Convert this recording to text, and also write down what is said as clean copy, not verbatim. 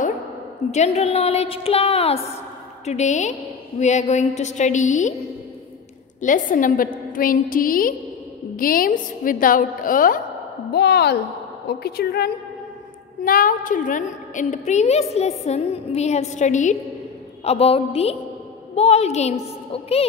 General knowledge class. Today we are going to study lesson number 20, Games Without a Ball. Okay children. Now children, in the previous lesson we have studied about the ball games. Okay.